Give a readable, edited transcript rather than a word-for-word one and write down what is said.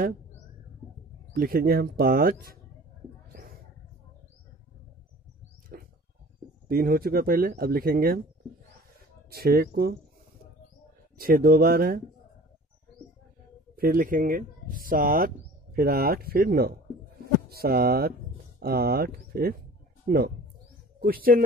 लिखेंगे हम 5, 3 हो चुका पहले, अब लिखेंगे हम 6 को, 6 दो बार है, फिर लिखेंगे 7, फिर 8, फिर 9, 7 8 फिर 9। क्वेश्चन।